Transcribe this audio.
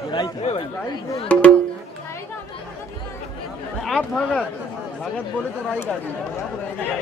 आप भगत भगत बोले तो राई का।